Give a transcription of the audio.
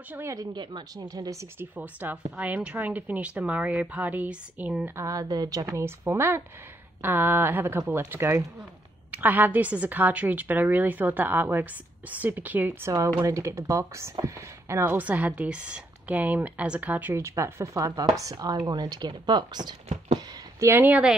Unfortunately, I didn't get much Nintendo 64 stuff. I am trying to finish the Mario Parties in the Japanese format. I have a couple left to go. I have this as a cartridge, but I really thought the artwork's super cute, so I wanted to get the box. And I also had this game as a cartridge, but for $5, I wanted to get it boxed. The only other